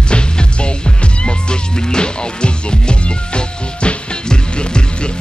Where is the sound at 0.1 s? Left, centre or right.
Left.